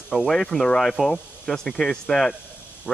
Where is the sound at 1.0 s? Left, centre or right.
Centre.